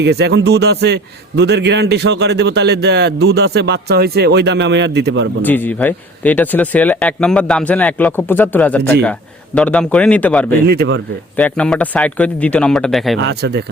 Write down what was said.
গেছে। এখন দুধ আছে, দুধের গ্যারান্টি সহকারে দেবো, তাহলে দুধ আছে, বাচ্চা হয়েছে, ওই দামে আমি আর দিতে পারবো না। জি জি ভাই, তো এটা ছিল সেল 1 নম্বর, দাম ছিল 1,75,000 টাকা, দরদাম করে নিতে পারবে। নিতে পারবে। তো 1 নম্বরটা সাইড করে দিই, দ্বিতীয় নম্বরটা দেখাই ভাই। আচ্ছা দেখেন।